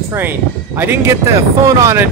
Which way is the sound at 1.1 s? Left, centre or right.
Right.